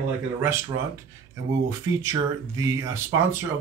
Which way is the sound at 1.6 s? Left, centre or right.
Centre.